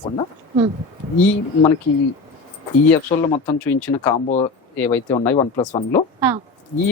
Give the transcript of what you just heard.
కాకుండా ఈ మనకి ఈ ఎపిసోడ్ లో మొత్తం చూపించిన కాంబో ఏవైతే ఉన్నాయో 1+1 లో ఈ.